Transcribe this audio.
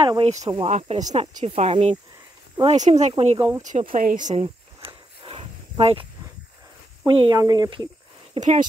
A ways to walk, but it's not too far. I mean, well, it seems like when you go to a place and like when you're younger and your parents